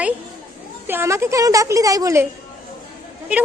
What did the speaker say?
তুই আমাকে কেন ডাকলি তাই বলে? এটা।